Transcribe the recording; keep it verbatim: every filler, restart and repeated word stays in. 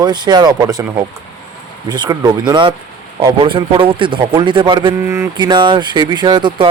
সে আর operation হোক। বিশেষ করে রবীন্দ্রনাথ অপারেশন পরবর্তী ধকল নিতে পারবেন কি না সে বিষয়ে তো।